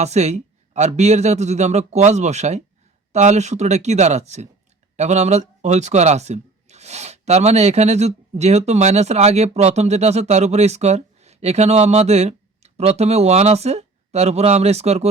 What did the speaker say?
আছেই, আর বি এর জায়গাতে যদি আমরা কস বসাই, তাহলে সূত্রটা কি দাঁড়াচ্ছে? এখন আমরা হোল স্কোয়ার আছে, তার মানে এখানে যেহেতু মাইনাসের আগে প্রথম যেটা আছে তার উপরে স্কোয়ার, এখানেও আমাদের প্রথমে ওয়ান আছে, তার উপরে আমরা স্কোয়ার।